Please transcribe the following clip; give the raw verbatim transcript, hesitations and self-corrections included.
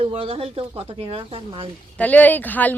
বড় হলে তো কত টাকা তার মাল। তাহলে ওই ঘাল।